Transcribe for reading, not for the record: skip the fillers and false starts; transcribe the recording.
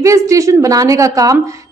Station बनाने का काम।